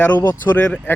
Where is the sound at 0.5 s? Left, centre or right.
Left.